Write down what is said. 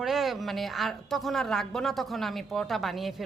পরে মানে আর তখন আর রাখবো না, তখন আমি পরোটা বানিয়ে ফেলবো।